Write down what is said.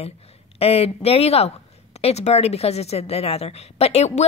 And there you go. It's burning because it's in the Nether. But it will.